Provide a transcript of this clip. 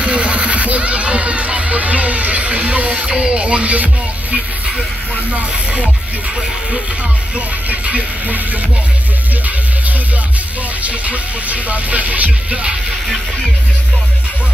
On your mark, get set when I spark your wreck. Look how dark it get when you mark for death. Should I start your rip or should I let you die? And then you start to cry.